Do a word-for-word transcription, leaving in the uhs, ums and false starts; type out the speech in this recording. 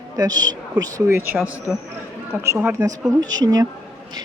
Теж курсує часто. Так що гарне сполучення.